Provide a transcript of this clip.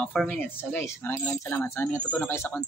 4 minutes. So guys, maraming maraming salamat. Sana may natutunan kayo sa content.